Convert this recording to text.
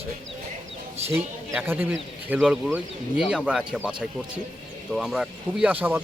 সেই একাডেমির খেলোয়াড়গুলো নিয়েই আমরা আজকে বাছাই করছি। তো আমরা খুবই আশাবাদী।